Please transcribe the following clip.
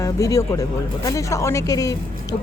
Video করে বলবো, তাহলে অনেকেরই।